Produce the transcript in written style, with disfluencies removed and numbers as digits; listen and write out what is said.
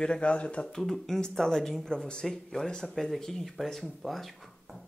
A gás já tá tudo instaladinho pra você. E olha essa pedra aqui, gente, parece um plástico.